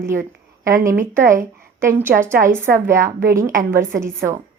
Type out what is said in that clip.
होती. याला निमित्त आहे त्यांच्या 40व्या वेडिंग ॲनिव्हर्सरीचं.